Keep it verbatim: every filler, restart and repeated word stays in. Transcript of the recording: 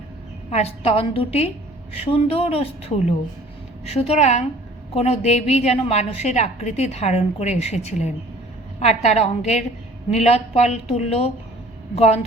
আর স্তন দুটি সুন্দর ও স্থূল। সুতরাং কোনো দেবী যেন মানুষের আকৃতি ধারণ করে এসেছিলেন। আর তার অঙ্গের নীলোৎপল তুল্য গন্ধ।